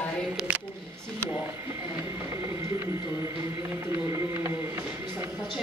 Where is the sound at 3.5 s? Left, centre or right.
Right.